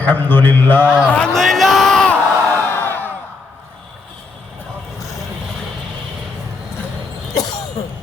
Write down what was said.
আলহামদুলিল্লাহ। আলহামদুলিল্লাহ।